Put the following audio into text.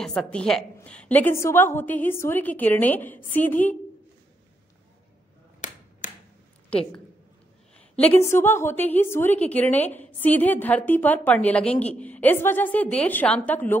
सकती है, लेकिन सुबह होते ही सूर्य की किरणें सीधी लेकिन सुबह होते ही सूर्य की किरणें सीधे धरती पर पड़ने लगेंगी। इस वजह से देर शाम तक लोगों।